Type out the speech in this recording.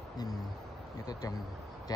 Nhìn người ta trồng.